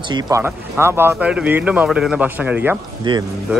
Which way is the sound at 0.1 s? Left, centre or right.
Centre.